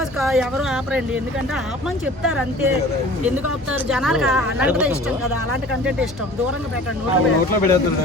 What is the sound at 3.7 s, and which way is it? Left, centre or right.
A woman's voice, centre.